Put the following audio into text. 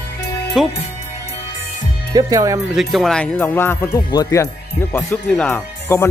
Súp. Tiếp theo em dịch trong ngoài này những dòng loa phân khúc vừa tiền, những quả súp như là.